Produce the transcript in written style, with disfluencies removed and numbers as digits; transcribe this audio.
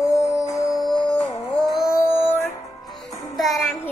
But I'm